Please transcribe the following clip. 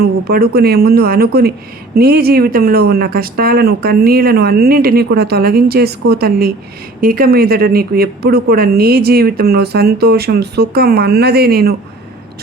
నువ్వు పడుకునే ముందు అనుకుని నీ జీవితంలో ఉన్న కష్టాలను, కన్నీళ్లను అన్నింటినీ కూడా తొలగించేసుకో తల్లి. ఇక మీదట నీకు ఎప్పుడు కూడా నీ జీవితంలో సంతోషం, సుఖం అన్నదే నేను.